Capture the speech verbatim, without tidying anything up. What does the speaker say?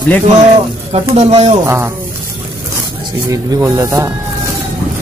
Black तो कटू डलवायो। हाँ, भी बोल रहा था।